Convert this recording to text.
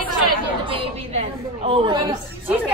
Baby then. Always.